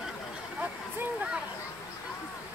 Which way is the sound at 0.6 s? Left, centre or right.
Centre.